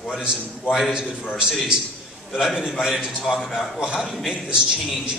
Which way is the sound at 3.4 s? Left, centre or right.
Centre.